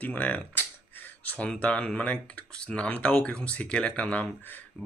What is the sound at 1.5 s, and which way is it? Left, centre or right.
Speech, left.